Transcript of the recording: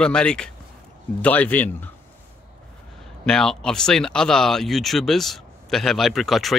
Automatic Daiven. Now, I've seen other YouTubers that have apricot trees.